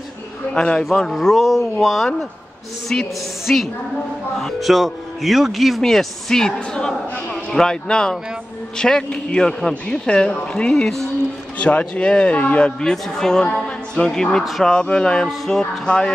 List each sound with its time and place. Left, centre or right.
0.6 s a man's voice: centre
1.4 s speech: centre
2.9 s a man's voice: centre
11.5 s a man's voice: left
12.8 s a man's voice: centre
13.7 s music: centre
14.6 s a man's voice: centre